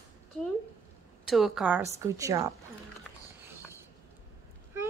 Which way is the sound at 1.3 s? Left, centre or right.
Centre.